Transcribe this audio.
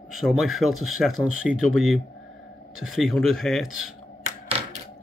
So my filter's set on CW to 300 Hertz.